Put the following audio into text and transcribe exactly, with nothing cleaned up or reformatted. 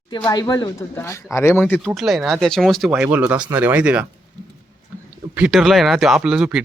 ते वायबल होत होतं असं. अरे मग ते तुटलंय ना, त्याच्यामुळेच ते व्हायबल होत असणार आहे, माहिती आहे का? फिटरला आहे ना, तो आपला जो फिटर.